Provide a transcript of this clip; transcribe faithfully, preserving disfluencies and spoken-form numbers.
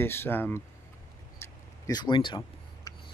This um, this winter.